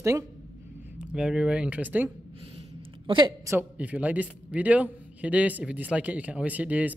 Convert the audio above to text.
Very, very interesting. Okay, so if you like this video, hit this. If you dislike it, you can always hit this.